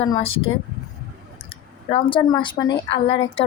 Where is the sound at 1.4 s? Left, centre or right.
Left.